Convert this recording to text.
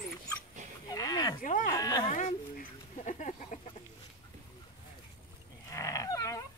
Let me go, Mom.